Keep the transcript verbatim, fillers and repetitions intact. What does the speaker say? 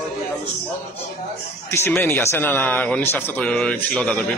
πολύ καλές ομάδες. Τι σημαίνει για σένα να αγωνίσεις αυτό το υψηλότατο επίπεδο;